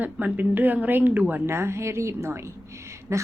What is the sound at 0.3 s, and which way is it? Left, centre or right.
Speech, right.